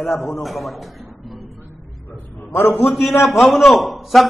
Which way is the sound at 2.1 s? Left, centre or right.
Left.